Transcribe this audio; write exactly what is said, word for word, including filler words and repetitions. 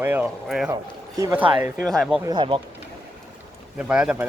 ไม่ออกไม่ออกพี่มาถ่ายพี่มาถ่ายบล็อกพี่มาถ่ายบล็อก เดี๋ยวไปแล้วเดี๋ยวไปแล้ว.